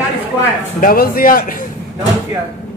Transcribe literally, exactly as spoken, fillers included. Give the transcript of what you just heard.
Double C R. Double C R.